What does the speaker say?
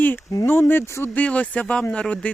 Ну, не судилося вам народити.